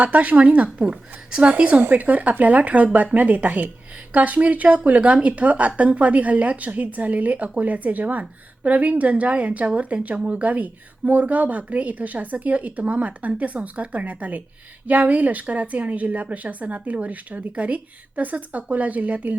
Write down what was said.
आकाशवाणी नागपूर. स्वाती सोनपेठकर आपल्याला ठळक बातम्या देत आहे. काश्मीरच्या कुलगाम इथं आतंकवादी हल्ल्यात शहीद झालेले अकोल्याचे जवान प्रवीण जंजाळ यांच्यावर त्यांच्या मूळगावी मोरगाव भाकरे इथं शासकीय इतमामात अंत्यसंस्कार करण्यात आले. यावेळी लष्कराचे आणि जिल्हा प्रशासनातील वरिष्ठ अधिकारी तसंच अकोला जिल्ह्यातील.